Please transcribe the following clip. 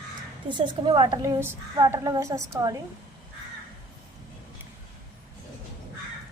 తీసేసుకుని వాటర్లో వేసేసుకోవాలి.